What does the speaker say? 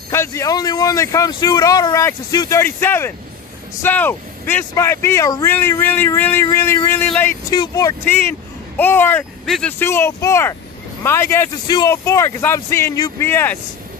Because the only one that comes through with autoracks is 237. So this might be a really, really, really, really, really late 214, or this is 204. My guess is 204 because I'm seeing UPS.